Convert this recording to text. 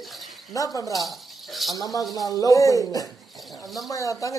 என்ன பண்றா? அந்த அம்மாவுக்கு நான் லவ் பண்ணுவேன். அந்த அம்மா என் தங்க.